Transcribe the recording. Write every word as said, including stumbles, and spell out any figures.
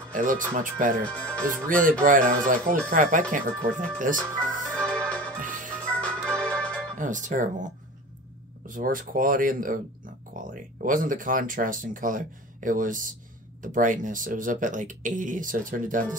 It looks much better. It was really bright. I was like, holy crap, I can't record like this. That was terrible. It was the worst quality in the... Not quality. It wasn't the contrast in color. It was the brightness. It was up at like eighty, so I turned it down to